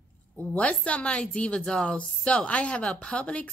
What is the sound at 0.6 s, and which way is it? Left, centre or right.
A woman's voice, left.